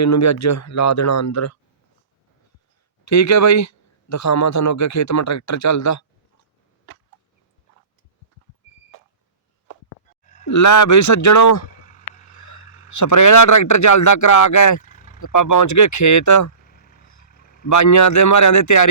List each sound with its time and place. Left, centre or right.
0.0 s a man's voice: left
3.0 s a man's voice: left
10.4 s a man's voice: left
11.8 s a sound: centre
12.9 s a man's voice: left
14.8 s vehicle: centre
15.2 s a man's voice: left
16.6 s vehicle: centre
17.7 s a man's voice: left